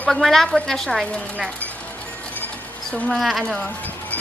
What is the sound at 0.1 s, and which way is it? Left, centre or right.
A woman's voice, centre.